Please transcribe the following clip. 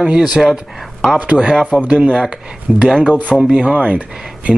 His head up to half of the neck dangled from behind. In